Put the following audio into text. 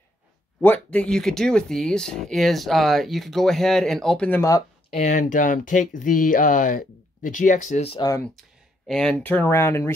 What you could do with these is you could go ahead and open them up and take the GXs and turn around and